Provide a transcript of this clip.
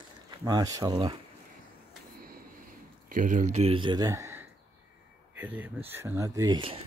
Maşallah. Görüldüğü üzere eriğimiz fena değil.